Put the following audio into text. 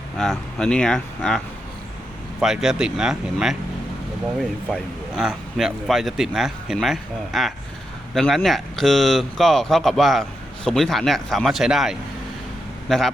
อันนี้นะไฟแก้ติดนะ เห็นไหม เรามองไม่เห็นไฟอยู่ เนี่ยไฟจะติดนะ เห็นไหม อ่า ดังนั้นเนี่ยคือก็เท่ากับว่าสมมติฐานเนี่ยสามารถใช้ได้นะครับ